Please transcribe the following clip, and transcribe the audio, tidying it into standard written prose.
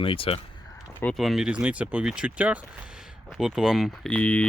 Різниця. От вам і різниця по відчуттях, от вам і.